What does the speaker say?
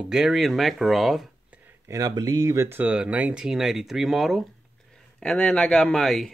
Bulgarian Makarov, and I believe it's a 1993 model. And then I got my